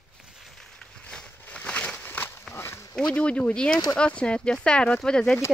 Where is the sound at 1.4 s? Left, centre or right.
Left.